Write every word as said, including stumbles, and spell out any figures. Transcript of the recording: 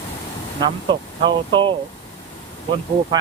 น้ำตกเทาโต้ บนภูพาน